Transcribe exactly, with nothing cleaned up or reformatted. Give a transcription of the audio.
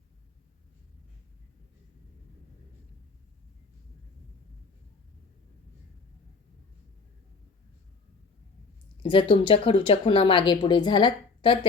जर तुमच्या खडूच्या खुणा मागे पुढे झाला तर.